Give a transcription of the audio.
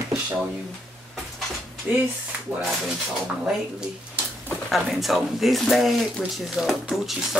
Show you this, what I've been toting lately. I've been toting this bag, which is a Gucci.